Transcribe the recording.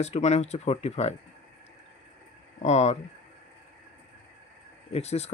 2 মানে হচ্ছে 45, or x square.